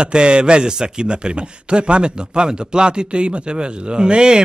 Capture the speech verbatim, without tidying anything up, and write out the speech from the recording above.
Imate veze sa kidnaperima. To je pametno, pametno. Platite i imate veze. Da. Ne.